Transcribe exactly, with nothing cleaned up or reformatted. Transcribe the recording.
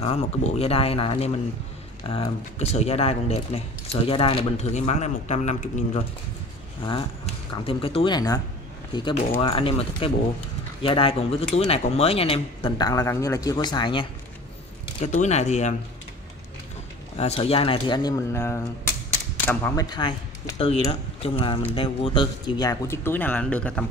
Đó, một cái bộ dây đai này anh em mình à, cái sợi dây đai còn đẹp này, sợi dây đai này bình thường em bán đến một trăm năm mươi nghìn rồi. Đó, cộng thêm cái túi này nữa thì cái bộ anh em mà thích cái bộ dây đai cùng với cái túi này còn mới nha anh em, tình trạng là gần như là chưa có xài nha. Cái túi này thì à, sợi dây này thì anh em mình à, tầm khoảng mét hai, mét tư gì đó, chung là mình đeo vô tư. Chiều dài của chiếc túi này là nó được tầm.